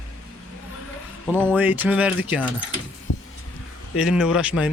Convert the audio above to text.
Ona o eğitimi verdik yani. Elimle uğraşmayayım.